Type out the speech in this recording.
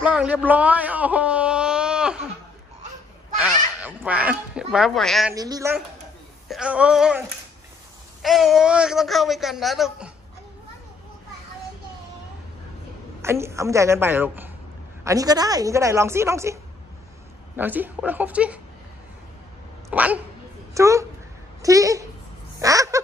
ร่างเรียบร้อย โอ้โห อ่ะ มาปล่อยอ่ะลิลลี่ลอง โอ้ย โอ้ยต้องเข้าไปกันนะลูก อันนี้เอามันใหญ่เกินไปเหรอลูก อันนี้ก็ได้ อันนี้ก็ได้ ลองสิ ลองสิ ลองสิ ลองสิ one two three. อ่ะ